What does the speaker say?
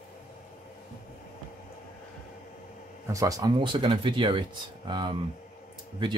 And slice. I'm also going to video it.